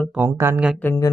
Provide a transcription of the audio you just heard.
ของการงานการเงิน